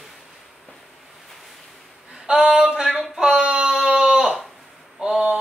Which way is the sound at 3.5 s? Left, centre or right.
Right.